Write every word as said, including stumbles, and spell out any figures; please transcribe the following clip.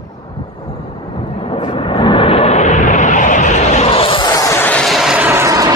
(no speech)